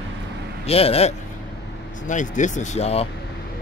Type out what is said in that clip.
Yeah, that's a nice distance, y'all.